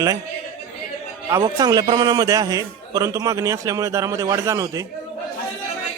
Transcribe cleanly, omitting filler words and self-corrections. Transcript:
आवक चांगल्या प्रमाणामध्ये आहे, परंतु मागणी असल्यामुळे दरामध्ये वाढ जाणवते.